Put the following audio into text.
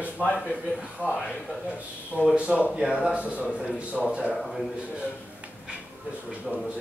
This might be a bit high, but that's... Well, it's sort, yeah, that's the sort of thing you sort out. I mean, this was done as